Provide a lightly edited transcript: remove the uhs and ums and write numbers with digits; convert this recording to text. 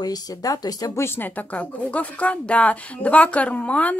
Поясе, да, то есть обычная такая пуговка, да, два кармана.